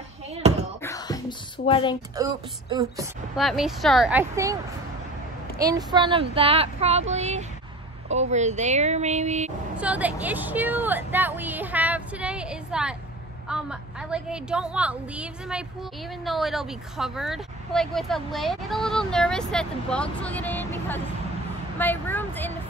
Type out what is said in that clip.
Handle. I'm sweating. Oops, oops. Let me start. I think in front of that probably. Over there maybe. So the issue that we have today is that I don't want leaves in my pool, even though it'll be covered like with a lid. I get a little nervous that the bugs will get in because my room's in